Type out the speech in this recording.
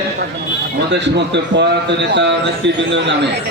আমাদের সমস্ত প্রয়াত নেতা নেতৃবৃন্দের নামে।